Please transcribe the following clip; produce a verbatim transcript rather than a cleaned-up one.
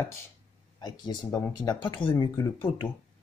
Aki Yacine Bammou qui n'a pas trouvé mieux que le poteau.